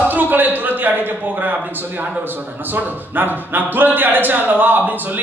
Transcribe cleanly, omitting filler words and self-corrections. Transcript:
சத்ருக்களை துரத்தி அடிக்க போகிறேன் அப்படின்னு சொல்லி ஆண்டவர் சொல்றார். நான் சொல்றேன், நான் துரத்தி அடிச்சேன் அல்லவா அப்படின்னு சொல்லி.